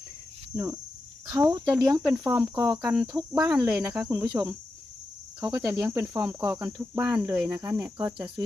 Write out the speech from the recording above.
หนูเขาจะเลี้ยงเป็นฟอร์มกอกันทุกบ้านเลยนะคะ คุณผู้ชม เขาก็จะเลี้ยงเป็นฟอร์มกอกันทุกบ้านเลยนะคะ เนี่ยก็จะ